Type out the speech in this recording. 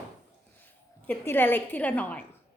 เฮ็ดทีละเล็กทีละน้อย